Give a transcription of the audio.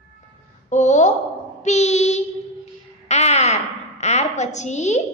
O P R. R પછી.